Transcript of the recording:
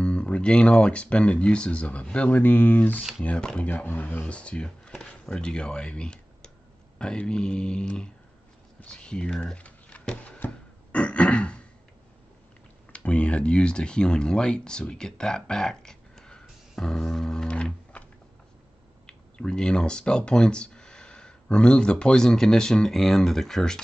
Regain all expended uses of abilities. Yep, we got one of those too. Where'd you go, Ivy? Ivy is here. We had used a healing light, so we get that back. Regain all spell points. Remove the poison condition and the cursed